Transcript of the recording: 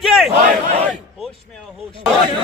होश में आओ, होश।